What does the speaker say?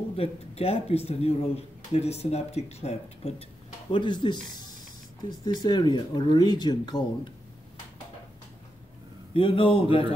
That gap is the neural, that is synaptic cleft. But what is this area or region called? You know that.